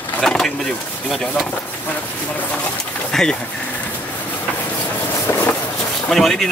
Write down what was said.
Ada penting baju. Tinggal jalan. Mana, mana, mana. Iya. Mana, mana di.